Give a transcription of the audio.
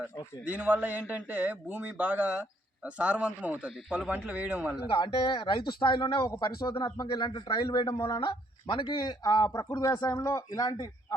దీనివల్ల ఏంటంటే భూమి బాగా సారవంతం అవుతుంది పలు పంటలు వేయడం వల్ల. అంటే రైతు స్థాయిలోనే ఒక పరిశోధనాత్మక ఇలాంటి ట్రయల్ వేయడం వలన మనకి ఆ ప్రకృతి వ్యవసాయంలో ఇలాంటి.